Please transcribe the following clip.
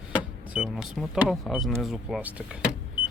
Це у нас метал, а знизу пластик.